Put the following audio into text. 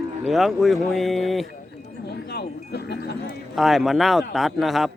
เหลืองอุยหุย อ้ายมะนาวตัดนะครับ